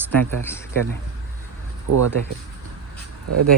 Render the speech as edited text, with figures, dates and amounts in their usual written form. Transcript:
স্ন্যাকার্স এখানে ও দেখেন।